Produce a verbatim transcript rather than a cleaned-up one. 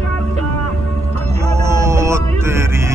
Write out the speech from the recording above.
ओ तेरी।